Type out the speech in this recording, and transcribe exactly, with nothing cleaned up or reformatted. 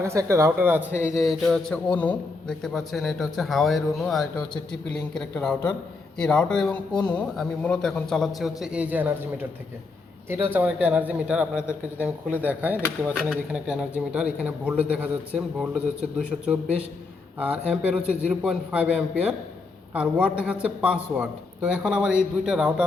কাছে একটা রাউটার আছে, এই যে এটা হচ্ছে অনু, দেখতে পাচ্ছেন এটা হচ্ছে হাওয়াইয়ের অনু, আর এটা হচ্ছে টিপি লিঙ্কের একটা রাউটার। এই রাউটার এবং অনু আমি মূলত এখন চালাচ্ছি হচ্ছে এই যে এনার্জি মিটার থেকে। এটা হচ্ছে আমার একটা এনার্জি মিটার, আপনাদেরকে যদি আমি খুলে দেখাই, দেখতে পাচ্ছেন এই যেখানে একটা এনার্জি মিটার, এখানে ভোল্টেজ দেখা যাচ্ছে, ভোল্টেজ হচ্ছে দুশো চব্বিশ, আর অ্যাম্পিয়ার হচ্ছে zero point five ampere, আর ওয়াট দেখাচ্ছে পাঁচ ওয়াট। তো এখন আমার এই দুইটা রাউটার।